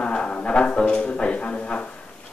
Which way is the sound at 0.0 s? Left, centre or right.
Centre.